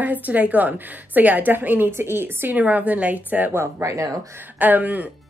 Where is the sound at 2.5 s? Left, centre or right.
Right.